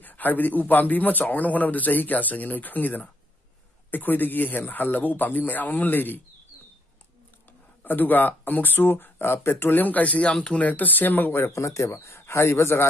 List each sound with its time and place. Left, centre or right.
0.0 s a man's voice: left
7.8 s a man's voice: left
11.5 s speech: left